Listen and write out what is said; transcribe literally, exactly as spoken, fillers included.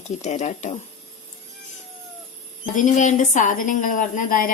തരാം കേട്ടോ. അതിനു വേണ്ട സാധനങ്ങൾ പറഞ്ഞാൽ.